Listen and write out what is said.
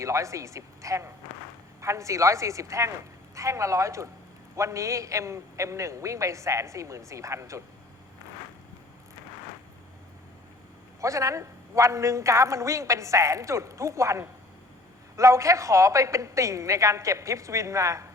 1,440 แท่ง 1,440 แท่ง แท่งละ100จุด วันนี้ M1 วิ่งไป144,000 จุด เพราะฉะนั้นวันหนึ่งกราฟมันวิ่งเป็นแสนจุดทุกวัน เราแค่ขอไปเป็นติ่งในการเก็บ pips win มา